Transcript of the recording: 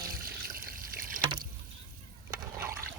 (no speech)